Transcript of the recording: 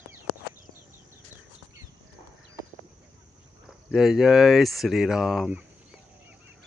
Jai Jai Shriram.